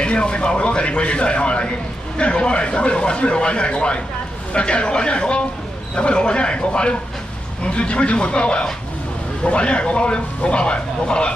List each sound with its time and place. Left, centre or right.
0.0 s a man's voice: left